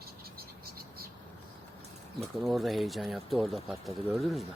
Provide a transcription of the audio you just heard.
Bakın orada heyecan yaptı, orada patladı. Gördünüz mü?